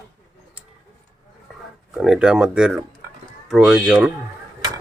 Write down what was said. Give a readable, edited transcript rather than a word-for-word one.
কারণ এটা আমাদের প্রয়োজন।